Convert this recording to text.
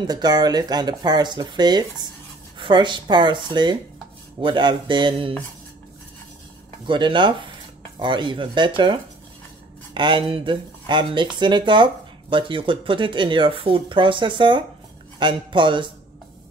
The garlic and the parsley flakes. Fresh parsley would have been good enough or even better. And I'm mixing it up, but you could put it in your food processor and pulse.